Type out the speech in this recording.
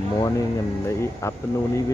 Morning and the afternoon, evening.